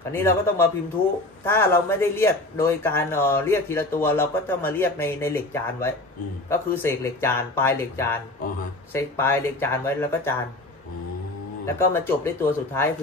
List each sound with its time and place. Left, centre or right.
0.1 s speech: centre
11.6 s speech: centre